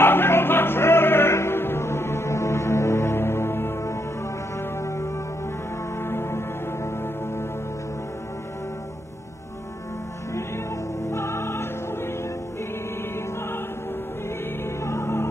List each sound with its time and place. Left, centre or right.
0.0 s music: left
4.8 s music: left
11.1 s music: left
14.8 s music: left